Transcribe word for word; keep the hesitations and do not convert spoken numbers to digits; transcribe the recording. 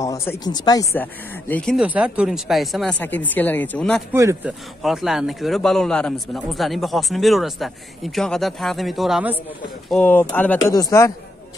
Xohlasa ikkinchi pozitsiya. Lekin do'stlar, to'rtinchi pozitsiya mana sakkiz diskalargacha o'rnatib qo'yilibdi. Holatlarini ko'rib, balonlarimiz bilan o'zlarining bahosini beraverasizlar. Imkon qadar taqdim etaveramiz. Xo'p, albatta do'stlar.